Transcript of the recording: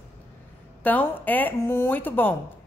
Então, é muito bom.